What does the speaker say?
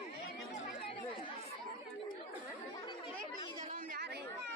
देख लीजिए, चलो हम जा रहे हैं।